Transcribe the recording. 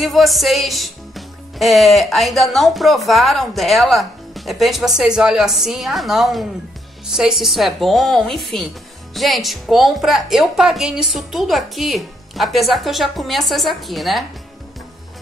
Se vocês ainda não provaram dela, de repente vocês olham assim, ah não, não sei se isso é bom, enfim. Gente, compra. Eu paguei nisso tudo aqui, apesar que eu já comi essas aqui, né?